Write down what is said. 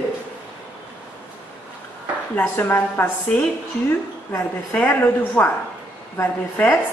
La semaine passée, tu, verbe faire le devoir. Verbe faire.